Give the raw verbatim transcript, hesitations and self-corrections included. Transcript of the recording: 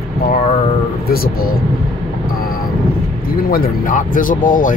are visible. Um, even when they're not visible, like